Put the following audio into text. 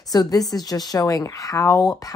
So this is just showing how